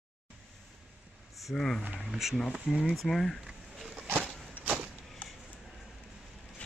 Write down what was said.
So, dann schnappen wir uns mal.